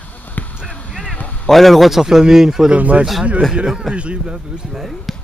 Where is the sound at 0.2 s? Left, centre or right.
Left.